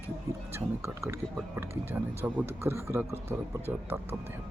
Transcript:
की पीर पछानै, घट घट के पट पट की जानै। जब उदकरख करा करतारा, प्रजा धरत तब देह।